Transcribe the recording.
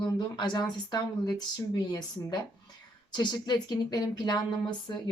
Bulunduğum Ajans İstanbul İletişim bünyesinde çeşitli etkinliklerin planlaması,